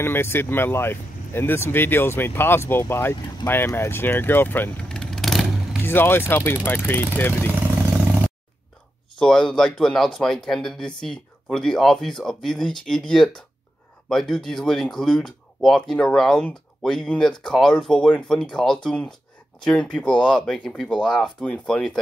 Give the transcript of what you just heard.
Anime saved my life, and this video is made possible by my imaginary girlfriend. She's always helping with my creativity. So I would like to announce my candidacy for the office of Village Idiot. My duties would include walking around, waving at cars while wearing funny costumes, cheering people up, making people laugh, doing funny things.